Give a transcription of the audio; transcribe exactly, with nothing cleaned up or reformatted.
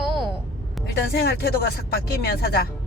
일단 생활 태도가 싹 바뀌면 사자.